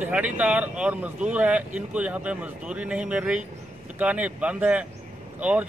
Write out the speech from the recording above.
दिहाड़ीदार और मजदूर है, इनको यहाँ पे मजदूरी नहीं मिल रही, दुकानें बंद है और।